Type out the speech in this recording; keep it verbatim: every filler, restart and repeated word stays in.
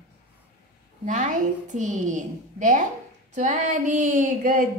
nineteen. Then twenty. Good.